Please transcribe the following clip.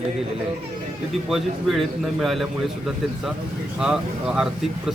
गेलेले आहे. ते डिपॉझिट वेळेत न मिळाल्यामुळे सुद्धा त्यांचा हा आर्थिक.